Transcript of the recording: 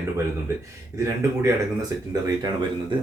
വരുന്നുണ്ട്. ഇത് രണ്ടും കൂടി അടങ്ങുന്ന സെറ്റിന്റെ റേറ്റാണ് വരുന്നത്.